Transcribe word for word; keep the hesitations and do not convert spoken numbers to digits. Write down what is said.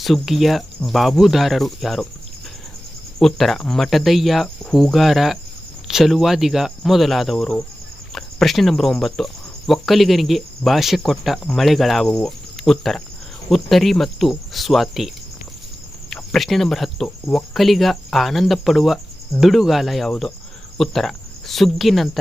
ಸುಗ್ಗಿಯ ಬಾಬುದಾರರು ಯಾರು? ಉತ್ತರ: ಮಠದಯ್ಯ, ಹೂಗಾರ, ಚಲುವಾದಿಗ ಮೊದಲಾದವರು. ಪ್ರಶ್ನೆ ನಂಬರ್ ಒಂಬತ್ತು, ಒಕ್ಕಲಿಗನಿಗೆ ಭಾಷೆ ಕೊಟ್ಟ ಮಳೆಗಳಾವವು? ಉತ್ತರ: ಉತ್ತರಿ ಮತ್ತು ಸ್ವಾತಿ. ಪ್ರಶ್ನೆ ನಂಬರ್ ಹತ್ತು, ಒಕ್ಕಲಿಗ ಆನಂದ ಪಡುವ ಬಿಡುಗಾಲ ಯಾವುದು? ಉತ್ತರ: ಸುಗ್ಗಿ ನಂತರ.